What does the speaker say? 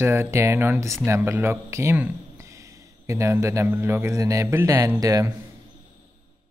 Turn on this number lock key. Now the number lock is enabled, and